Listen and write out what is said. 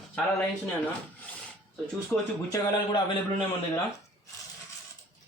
చాలా లైన్స్ ఉన్నాయి అన్న. సో చూసుకోవచ్చు, గుచ్చగలాలు కూడా అవైలబుల్ ఉన్నాయి మన దగ్గర.